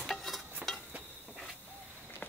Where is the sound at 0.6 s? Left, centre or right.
Right.